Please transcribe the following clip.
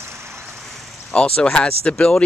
Also has stability